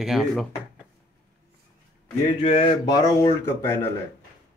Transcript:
देखें आप लोग, ये जो है 12 वोल्ट का पैनल है।